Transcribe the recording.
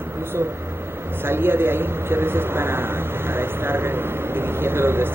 Incluso salía de ahí muchas veces para estar dirigiendo los.